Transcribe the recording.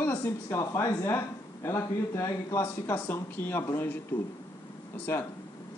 Coisa simples que ela faz é, ela cria o tag classificação que abrange tudo, tá certo?